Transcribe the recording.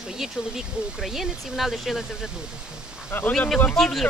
Її чоловік був українець, і вона лишилася вже тут. Бо він не хотів їхати.